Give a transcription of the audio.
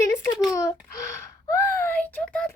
Deniz kabuğu. Ay çok tatlı.